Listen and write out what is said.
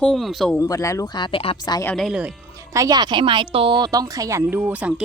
พุ่งสูงหมดแล้วลูกค้าไป up size เอาได้เลย ถ้าอยากให้ไม้โตต้องขยันดูสังเก